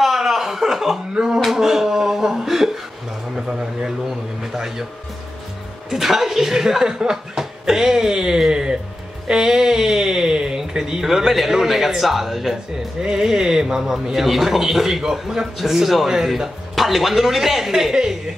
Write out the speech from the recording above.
No, no. No. Dai, fammi fare il livello 1 che mi taglio. Ti tagli? Incredibile. Per me livello 1 è una cazzata, cioè. Sì. Mamma mia, finito. Magnifico. Ma c'erano i soldi. Palle quando non li prende.